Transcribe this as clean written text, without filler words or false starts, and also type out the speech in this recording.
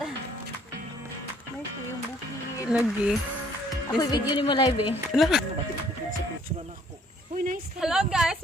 Nice yung bukid. Lagi. Ako video ni mo live eh. Uy, nice. Hello guys.